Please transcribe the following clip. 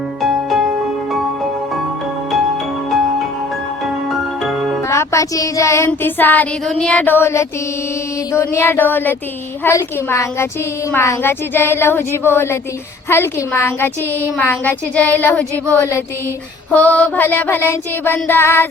बापाची जयंती सारी दुनिया डोलती, दुनिया डोलती. हलकी मांगाची मांगाची जय लहुजी बोलती, हलकी मांगाची मांगाची जय लहुजी बोलती. हो भल्या भल्यांची बंद आज.